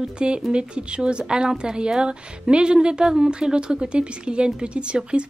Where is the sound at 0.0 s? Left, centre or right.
Right.